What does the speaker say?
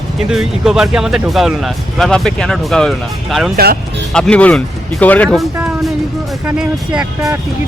কিন্তু ইকো পার্কে আমাদের ঢোকা হলো না। এবার ভাববে কেন ঢোকা হলো না, কারণটা আপনি বলুন। ইকো পার্কে কারণটা মানে এখানে হচ্ছে একটা টিকিট।